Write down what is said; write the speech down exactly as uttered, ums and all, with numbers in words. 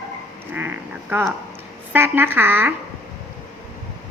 อ่าแล้วก็ Z นะคะ